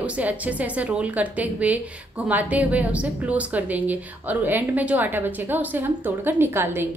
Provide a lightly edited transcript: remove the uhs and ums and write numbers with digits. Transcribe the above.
उसे अच्छे से ऐसे रोल करते हुए, घुमाते हुए उसे क्लोज कर देंगे और एंड में जो आटा बचेगा उसे हम तोड़कर निकाल देंगे।